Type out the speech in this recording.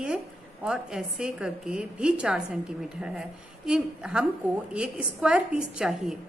और ऐसे करके भी 4 सेंटीमीटर है। इन हमको एक स्क्वायर पीस चाहिए।